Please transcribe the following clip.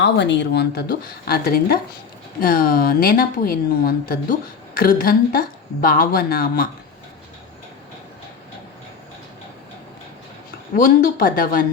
ಭಾವನೆ ಇರುವಂಥದ್ದು. ಆದ್ದರಿಂದ ನೆನಪು ಎನ್ನುವಂಥದ್ದು ಕೃದಂತ ಭಾವನಾಮ. ಒಂದು ಪದವನ್ನು.